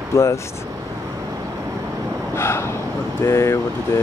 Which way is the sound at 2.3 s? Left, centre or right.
Left.